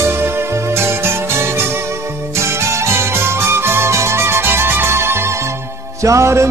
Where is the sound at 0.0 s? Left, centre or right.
Right.